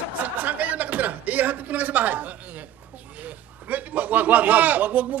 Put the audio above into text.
Saan kayo nakatira? Ihahatid ko na kayo sa bahay. Wag, wag, wag, wag, wag, wag mo.